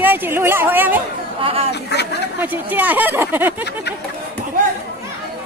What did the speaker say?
Ơi, chị lùi lại hộ em ấy. Chị che hết rồi.